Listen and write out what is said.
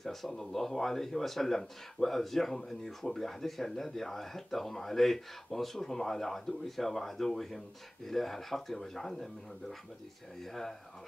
صلى الله عليه وسلم، وأوزعهم أن يوفوا بعهدك الذي عاهدتهم عليه، وانصرهم على عدوك وعدوهم إله الحق، واجعلنا منهم برحمتك يا.